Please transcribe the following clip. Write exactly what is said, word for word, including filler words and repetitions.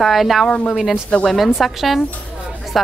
Uh, now we're moving into the women's section. So